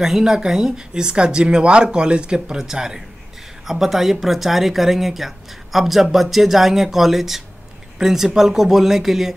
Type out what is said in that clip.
कहीं ना कहीं इसका जिम्मेवार कॉलेज के प्राचार्य हैं। अब बताइए प्राचार्य करेंगे क्या? अब जब बच्चे जाएंगे कॉलेज प्रिंसिपल को बोलने के लिए।